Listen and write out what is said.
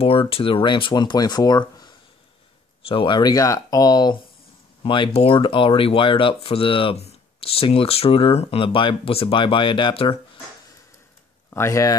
Board to the Ramps 1.4. So I already got all my board already wired up for the single extruder on the with the BiBi adapter. I